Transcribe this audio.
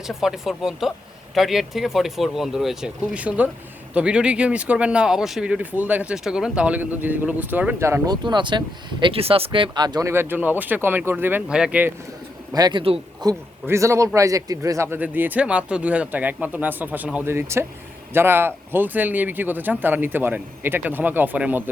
44 পর্যন্ত, 38 থেকে 44 পর্যন্ত রয়েছে। খুবই সুন্দর। তো ভিডিওটি কেউ মিস করবেন না, অবশ্যই ভিডিওটি ফুল দেখার চেষ্টা করবেন, তাহলে কিন্তু জিনিসগুলো বুঝতে পারবেন। যারা নতুন আছেন একটি সাবস্ক্রাইব আর জনি ভাইয়ের জন্য অবশ্যই কমেন্ট করে দেবেন। ভাইয়া কিন্তু খুব রিজনেবল প্রাইসে একটি ড্রেস আপনাদের দিয়েছে, মাত্র 2000 টাকা, একমাত্র ন্যাশনাল ফ্যাশন হাউসে দিচ্ছে। যারা হোলসেল নিয়ে বিক্রি করতে চান তারা নিতে পারেন, এটা একটা ধামাকা অফারের মধ্যে।